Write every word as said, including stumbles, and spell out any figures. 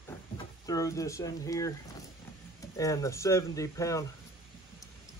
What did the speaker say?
Throw this in here, and a seventy pound.